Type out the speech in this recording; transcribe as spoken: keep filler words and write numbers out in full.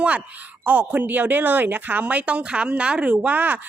วดออกคนเดียวได้เลยนะคะ ไม่ต้องค้ำนะหรือว่า